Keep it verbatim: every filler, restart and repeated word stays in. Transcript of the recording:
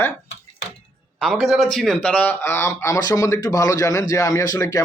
আমাকে যারা চিনেন তারা আ- আমার সম্বন্ধে একটু ভালো জানেন যে আমি আসলে কেমন।